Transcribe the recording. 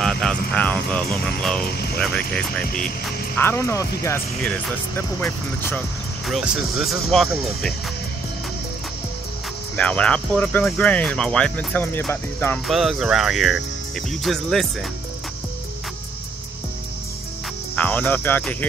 5,000 pounds of aluminum load, whatever the case may be. I don't know if you guys can hear this. Let's step away from the truck real. Let's just walk a little bit. Now, when I pulled up in LaGrange, my wife been telling me about these darn bugs around here. If you just listen, I don't know if y'all can hear.